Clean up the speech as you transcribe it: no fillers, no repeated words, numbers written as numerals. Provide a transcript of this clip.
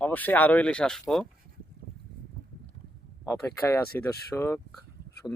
অবশ্যই আরো ইলিশ আসবো, অপেক্ষায় আছি দর্শক।